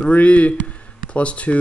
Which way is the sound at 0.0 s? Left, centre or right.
Left.